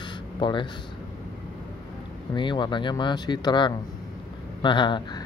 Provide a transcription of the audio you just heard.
Poles. Ini warnanya masih terang. Nah,